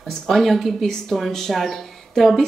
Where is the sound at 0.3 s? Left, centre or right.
Centre.